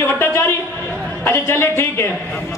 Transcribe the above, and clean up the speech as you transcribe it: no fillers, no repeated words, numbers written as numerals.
भट्टाचार्य। अच्छा चलिए ठीक है।